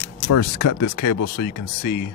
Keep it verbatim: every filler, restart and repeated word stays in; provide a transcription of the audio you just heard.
First, cut this cable so you can see.